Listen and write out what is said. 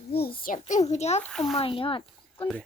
Їся, ти грядку малятку.